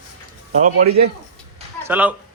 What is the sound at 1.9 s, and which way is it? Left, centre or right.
Speech, centre.